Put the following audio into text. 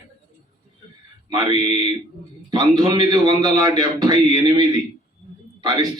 మరి 1978 పరిస్థితి.